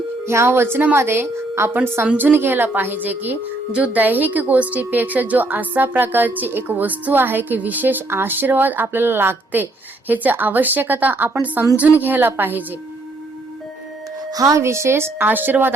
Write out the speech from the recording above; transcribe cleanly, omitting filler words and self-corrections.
ह्या वचनामध्ये आपण समजून घ्यायला पाहिजे की जो दैहिक गोष्टीपेक्षा जो असा प्रकारची एक वस्तू आहे की विशेष आशीर्वाद आपल्याला लागते, ह्याची आवश्यकता आपण समजून घ्यायला पाहिजे. हा विशेष आशीर्वाद.